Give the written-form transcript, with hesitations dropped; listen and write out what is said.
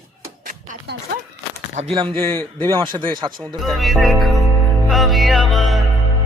আর তারপর? ভাবছিলাম যে দেবে আমার সাথে সাত সমুদ্র। আমি আমার।